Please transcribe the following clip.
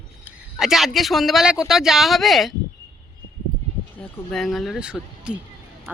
আচ্ছা, আজকে সন্ধ্যেবেলায় কোথাও যাওয়া হবে? দেখো ব্যাঙ্গালোরে সত্যি।